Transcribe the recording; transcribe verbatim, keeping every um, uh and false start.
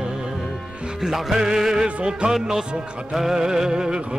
La raison tonne en son cratère.